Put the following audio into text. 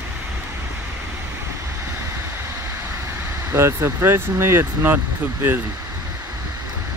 But surprisingly, it's not too busy.